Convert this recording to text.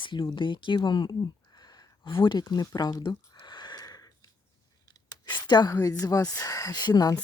Люди, які вам говорять неправду, стягують з вас фінанси.